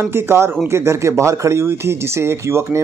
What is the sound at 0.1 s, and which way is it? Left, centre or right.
Speech, right.